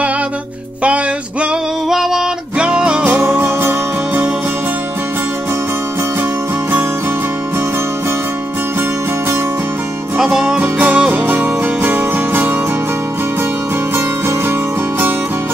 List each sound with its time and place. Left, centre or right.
0.8 s music: centre
1.9 s music: centre
3.1 s music: right
10.1 s music: centre
10.6 s music: right